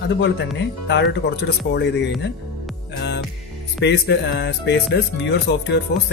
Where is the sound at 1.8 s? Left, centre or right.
Left.